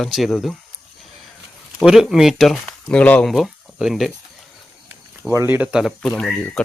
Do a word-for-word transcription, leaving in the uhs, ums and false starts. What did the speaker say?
ചെയ്തത്. ഒരു മീറ്റർ നീളമാകുമ്പോൾ അതിന്റെ വള്ളിയുടെ തലപ്പ് നമ്മൾ എന്ത് ചെയ്തു?